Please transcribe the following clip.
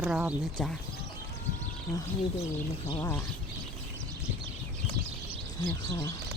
รอบๆนะจ๊ะ มาให้ดูนะคะว่า นะคะ